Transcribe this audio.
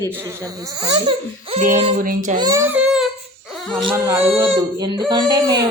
Decision తీసుకోండి. దేని గురించి అయినా మమ్మల్ని అడగొద్దు, ఎందుకంటే మేము.